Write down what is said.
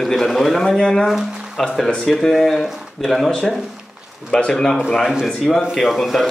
Desde las 9 de la mañana hasta las 7 de la noche va a ser una jornada intensiva que va a contar.